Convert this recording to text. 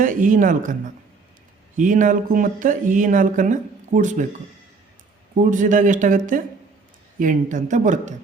ಈ ನಾಲ್ಕನ್ನು, ಈ ನಾಲ್ಕು ಮತ್ತು ಈ ನಾಲ್ಕನ್ನು ಕೂಡಿಸ್ಬೇಕು. ಕೂಡಿಸಿದಾಗ ಎಷ್ಟಾಗುತ್ತೆ? 8 ಅಂತ ಬರುತ್ತೆ.